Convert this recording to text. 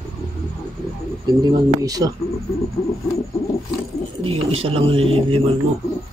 Limliman mo isa. Hindi yung isa lang lilimliman mo.